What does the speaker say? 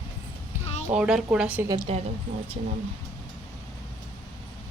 Powder ಕೂಡ ಸಿಗುತ್ತೆ ಅದು. ನೋಡಿ ಚಿನ್ನಮ್ಮ.